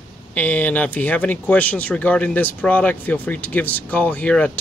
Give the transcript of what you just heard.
And if you have any questions regarding this product, feel free to give us a call here at